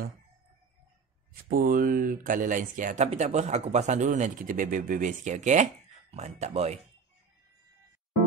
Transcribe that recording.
Spool colour lain sikit lah. Tapi tak apa, aku pasang dulu, nanti kita bebel-bebel sikit, okey? Mantap boy.